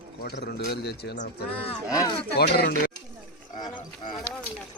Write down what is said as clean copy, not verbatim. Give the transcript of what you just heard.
Quarter 2000 తెచ్చి quarter 2000.